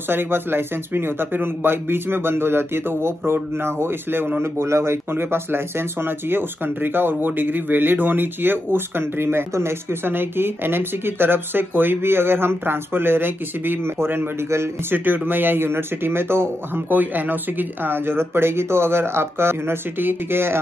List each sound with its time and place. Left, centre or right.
0.1 s speech: right